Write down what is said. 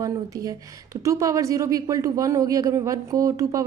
1 होती है। तो 2 पावर 0 भी इक्वल टू 1 होगी। अगर मैं 1 को 2 पावर